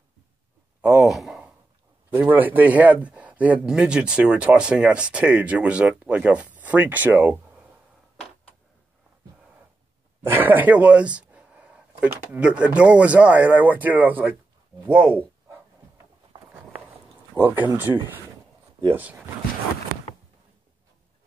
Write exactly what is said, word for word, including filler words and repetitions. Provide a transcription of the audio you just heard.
Oh, they were, they had, they had midgets they were tossing on stage. It was a, like a freak show. It was. Nor was I, and I walked in and I was like, whoa. Welcome to, yes.